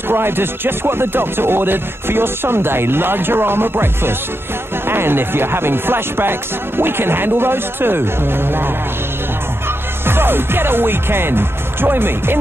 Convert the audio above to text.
Described as just what the doctor ordered for your Sunday Luncharama breakfast. And if you're having flashbacks, we can handle those too. So get a weekend. Join me in